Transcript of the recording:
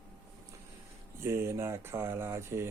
Ye nāgarāje